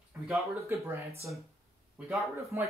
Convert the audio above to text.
We got rid of Gudbranson. We got rid of Mike